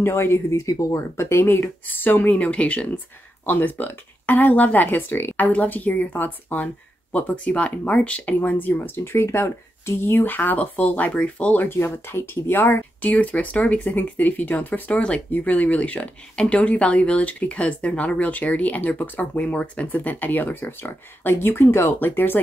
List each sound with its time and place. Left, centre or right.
0.0 s speech: left
2.3 s speech: left
11.8 s speech: left
13.0 s speech: left